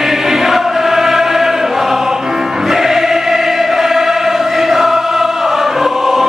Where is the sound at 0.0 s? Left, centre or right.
Centre.